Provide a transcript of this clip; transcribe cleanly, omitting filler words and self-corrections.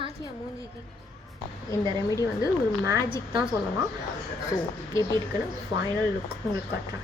ஆச்சு என் மூஞ்சிக்கு? இந்த ரெமெடி வந்து ஒரு மேஜிக் தான் சொல்லலாம். ஸோ எப்படி இருக்குன்னு ஃபைனல் லுக் உங்களுக்கு காட்டுறேன்.